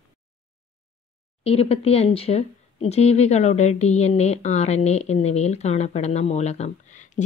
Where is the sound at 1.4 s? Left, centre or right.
Left.